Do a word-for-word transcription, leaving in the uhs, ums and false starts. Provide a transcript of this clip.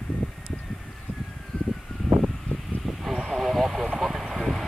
Nous pouvons monter à trois mille pieds.